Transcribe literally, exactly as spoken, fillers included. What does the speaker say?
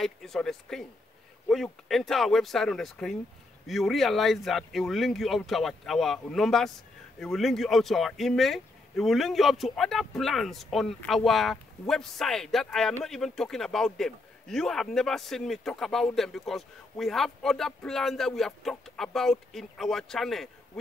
Is on the screen. When you enter our website on the screen, you realize that it will link you up to our, our numbers, it will link you up to our email, it will link you up to other plans on our website that I am not even talking about them. You have never seen me talk about them because we have other plans that we have talked about in our channel. We